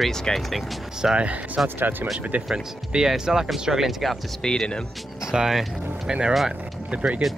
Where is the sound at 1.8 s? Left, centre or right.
Right.